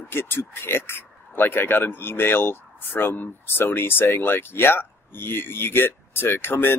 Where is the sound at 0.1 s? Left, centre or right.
Left.